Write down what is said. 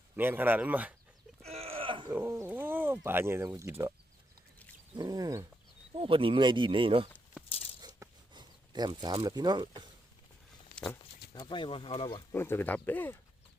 แน่นขนาดนั้นมา โอ้ ปลาใหญ่จังบ่กินเนาะ เออ โอ้ เพิ่นนี่เมื่อยดินนี่เนาะ แต้มสามแล้วพี่น้อง เอาไฟบ่ เอาแล้วบ่ มันจะไปดับเด้